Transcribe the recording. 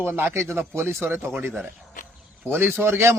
ಒಂದು ನಾಲ್ಕೈದು ಜನ ಪೊಲೀಸವರೇ ತಗೊಂಡಿದ್ದಾರೆ. ಪೊಲೀಸವ್ರಿಗೆ.